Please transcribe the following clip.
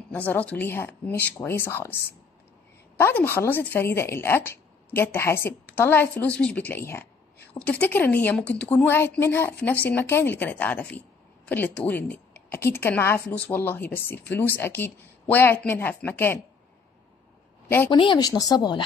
نظراته ليها مش كويسة خالص. بعد ما خلصت فريدة الأكل جت تحاسب، طلعت فلوس مش بتلاقيها، وبتفتكر إن هي ممكن تكون وقعت منها في نفس المكان اللي كانت قاعدة فيه. فضلت تقول إن أكيد كان معاها فلوس والله، بس الفلوس أكيد وقعت منها في مكان، لكن هي مش نصابة ولا.